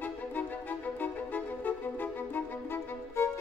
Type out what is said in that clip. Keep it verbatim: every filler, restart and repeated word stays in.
(no speech)